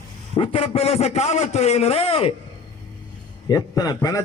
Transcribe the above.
உத்தரப்பிரதேச காவல்துறையினரே, எத்தனை பெண.